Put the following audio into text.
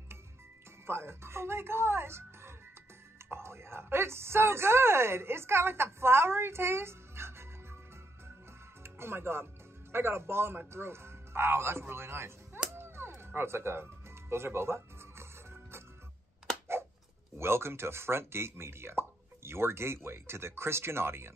Fire. Oh my gosh. Oh yeah. It's so good. It's got like that flowery taste. Oh my God. I got a ball in my throat. Wow, that's really nice. Oh, it's like a, those are boba? Welcome to Frontgate Media, your gateway to the Christian audience.